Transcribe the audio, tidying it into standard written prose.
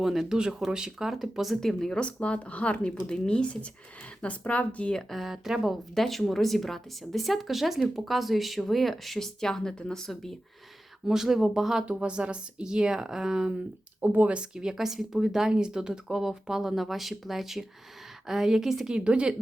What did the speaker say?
Дуже хороші карти, позитивний розклад, гарний буде місяць. Насправді треба в дечому розібратися. Десятка жезлів показує, що ви щось тягнете на собі. Можливо, багато у вас зараз є обов'язків, якась відповідальність додатково впала на ваші плечі, якийсь такий.